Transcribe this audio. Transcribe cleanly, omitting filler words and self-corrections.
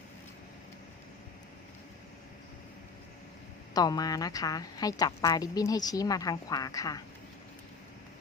ต่อมานะคะ ให้จับปลายริบบิ้นให้ชี้มาทางขวาค่ะ